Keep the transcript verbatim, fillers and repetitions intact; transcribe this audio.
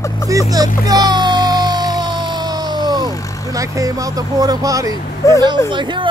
She said, go! Then I came out the porta potty and I was like, here.